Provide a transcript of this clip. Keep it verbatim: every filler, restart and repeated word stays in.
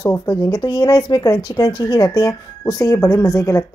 Soft हो जाएंगे। तो ये ना इसमें क्रंची क्रंची ही रहते हैं, उससे ये बड़े मज़े के लगते हैं।